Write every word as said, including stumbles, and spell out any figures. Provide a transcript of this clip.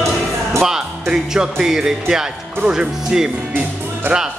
Два, три, чотири, п'ять. Кружим сім, вісім. Раз.